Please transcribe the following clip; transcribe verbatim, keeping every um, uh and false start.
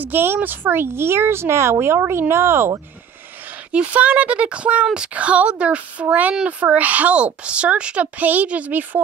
Games for years now. We already know. You found out that the clowns called their friend for help, searched the pages before.